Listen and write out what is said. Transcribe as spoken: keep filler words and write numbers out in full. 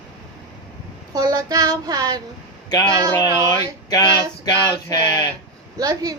คนละ เก้าพัน เก้าร้อยเก้าสิบเก้า แชร์ และพิมพ์